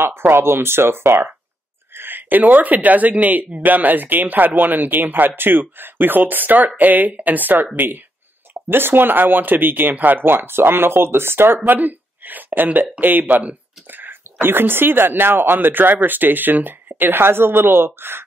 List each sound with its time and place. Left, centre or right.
0.0 s speech: right